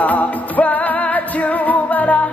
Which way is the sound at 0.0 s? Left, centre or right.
Left.